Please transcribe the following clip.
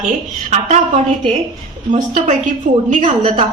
आहे. आता आपण इथे मस्तपैकी फोडणी घालत आहोत.